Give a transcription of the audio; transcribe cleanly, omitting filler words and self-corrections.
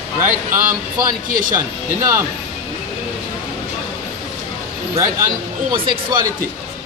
Right? Fornication, the norm. Right? And homosexuality.